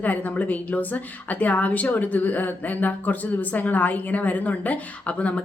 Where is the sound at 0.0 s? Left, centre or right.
Left.